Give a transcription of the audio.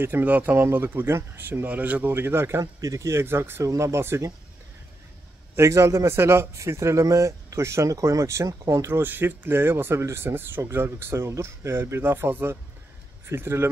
Eğitimi daha tamamladık bugün. Şimdi araca doğru giderken bir iki Excel kısa yolundan bahsedeyim. Excel'de mesela filtreleme tuşlarını koymak için Ctrl Shift L'ye basabilirsiniz. Çok güzel bir kısa yoldur. Eğer birden fazla filtreleme